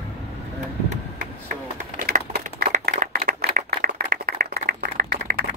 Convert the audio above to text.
Okay? So.